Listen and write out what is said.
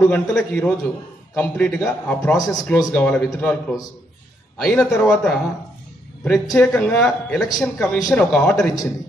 గంటలకు ఈరోజు కంప్లీట్గా ఆ ప్రాసెస్ క్లోజ్ కావాలి, విత్డ్రాల్ క్లోజ్ అయిన తర్వాత ప్రత్యేకంగా ఎలక్షన్ కమిషన్ ఒక ఆర్డర్ ఇచ్చింది.